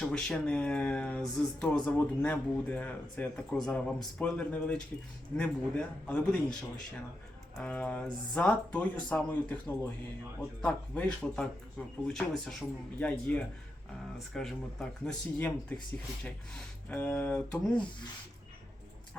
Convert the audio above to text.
Вощини з того заводу не буде. Це я тако зараз вам спойлер невеличкий. Не буде, але буде інша вощина. За тою самою технологією. От так вийшло, так вийшло, що я є, скажімо так, носієм тих всіх речей. Тому.